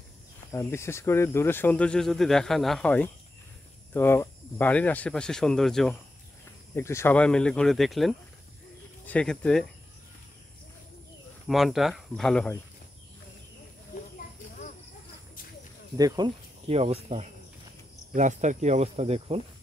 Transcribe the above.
বিশেষ করে দূরের সৌন্দর্য যদি দেখা না হয় তো বাড়ির আশেপাশে সৌন্দর্য একটু সবাই মিলে ঘুরে দেখলেন, সেক্ষেত্রে মনটা ভালো হয়। দেখুন কি অবস্থা, রাস্তার কি অবস্থা দেখুন।